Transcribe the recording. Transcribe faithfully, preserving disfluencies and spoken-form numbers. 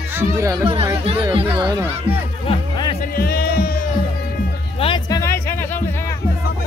सिन्दुर हालेको माइतीले हेर्नु भएन।